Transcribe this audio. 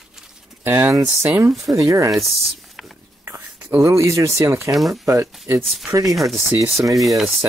And same for the urine. It's a little easier to see on the camera, but it's pretty hard to see, so maybe a